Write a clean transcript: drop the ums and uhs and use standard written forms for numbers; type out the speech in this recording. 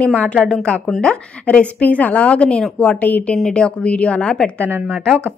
మాట్లాడడం కాకుండా రెసిపీస్ అలాగ నేను what eat in day ఒక వీడియో అలా పెడతానమాట. ఒక